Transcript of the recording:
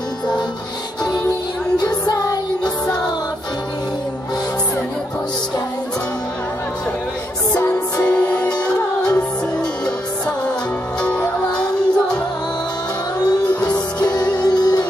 Benim güzel misafirim, sen hep hoş geldin. Sen sevdansın yoksa yalan dolan püskül.